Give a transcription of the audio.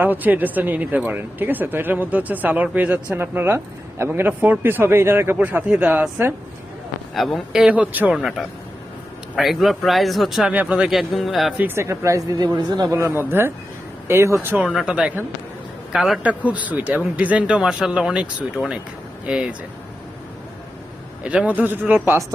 হচ্ছে এই ড্রেসটা নিয়ে নিতে পারেন, ঠিক আছে? তো এটার মধ্যে হচ্ছে সালোয়ার পেয়ে যাচ্ছেন আপনারা, এবং এটা 4 পিস হবে, ইনারের কাপড় সাথেই দেওয়া আছে। এবং এই হচ্ছে ওড়নাটা। আর এগুলোর প্রাইস হচ্ছে আমি আপনাদেরকে একদম ফিক্স একটা প্রাইস দিয়ে দেবো রিজনেবলের মধ্যে। এই হচ্ছে ওড়নাটা দেখেন, কালারটা খুব সুইট এবং ডিজাইনটাও মাশাআল্লাহ অনেক সুইট, অনেক। এই যে এটার মধ্যে হচ্ছে টোটাল 5টা।